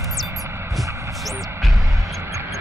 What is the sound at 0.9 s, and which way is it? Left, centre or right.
Music, right.